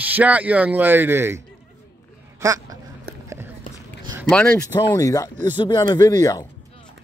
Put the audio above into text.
Shot, young lady. Huh. My name's Tony. This will be on the video.